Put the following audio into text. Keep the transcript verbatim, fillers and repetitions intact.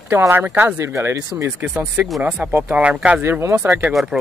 Tem um alarme caseiro, galera, isso mesmo, questão de segurança, a Pop tem um alarme caseiro. Vou mostrar aqui agora pra